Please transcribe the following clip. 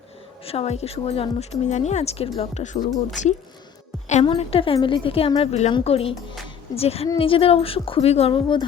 সবাইকে শুভ জন্মাষ্টমী জানিয়ে আজকের ব্লগটা শুরু করছি। এমন একটা ফ্যামিলি থেকে আমরা বিলং করি যেখানে নিজেদের অবশ্য খুবই গর্ববোধ।